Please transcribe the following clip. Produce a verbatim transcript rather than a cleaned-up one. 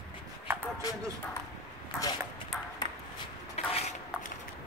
ڪٽ ويندس.